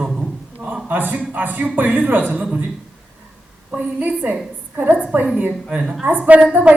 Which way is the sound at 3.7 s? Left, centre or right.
Right.